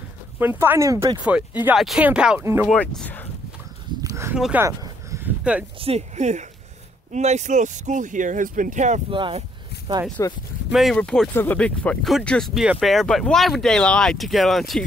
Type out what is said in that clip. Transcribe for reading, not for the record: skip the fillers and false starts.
When finding Bigfoot, you gotta camp out in the woods. Look out. See, nice little school here has been terrorized with many reports of a Bigfoot. Could just be a bear, but why would they lie to get on TV?